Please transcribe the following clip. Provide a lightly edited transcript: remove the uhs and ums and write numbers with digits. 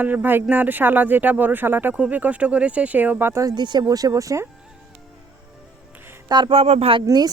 ভাইগনার শালা যেটা বড় শালাটা খুবই কষ্ট করেছে, সেও বাতাস দিচ্ছে বসে বসে। তারপর আবার ভাগ্নি।